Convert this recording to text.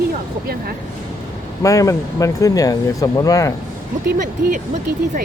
พี่หยอดครบยังคะ ไม่มันขึ้นเนี่ยสมมติว่า เมื่อกี้ที่ใส่